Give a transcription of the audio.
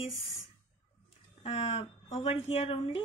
Is over here only.